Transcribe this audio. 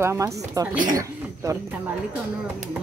Va más tortilla. El tamalito no.